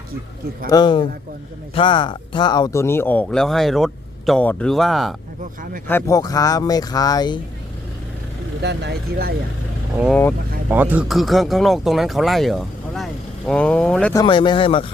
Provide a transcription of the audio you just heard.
กีดขวาง เออ จราจรก็ไม่ใช่ ถ้าเอาตัวนี้ออกแล้วให้รถจอดหรือว่า ให้พ่อค้าแม่ค้า ให้พ่อค้าไม่ขาย ที่อยู่ด้านในที่ไร่อ่ะ อ๋อ มาขาย อ๋อคือข้างนอกตรงนั้นเขาไล่เหรอ เขาไล่ อ๋อ แล้วทำไมไม่ให้มา